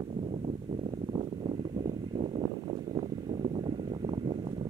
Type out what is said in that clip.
(no speech)